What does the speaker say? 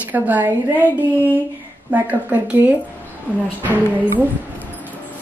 का भाई ready, makeup करके नाश्ता ले आई हूँ।